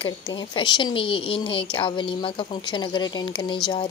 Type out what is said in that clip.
करते हैं। फैशन में ये इन है कि आप वलीमा का फंक्शन अगर अटेंड करने जा